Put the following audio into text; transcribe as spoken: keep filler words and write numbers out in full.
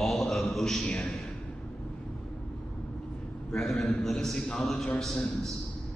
All of Oceania. Brethren, let us acknowledge our sins.